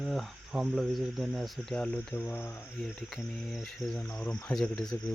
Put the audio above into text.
फार्मला visit देण्यासाठी आलो तेव्हा या ठिकाणी असे जनावरं माझ्याकडे सगळे.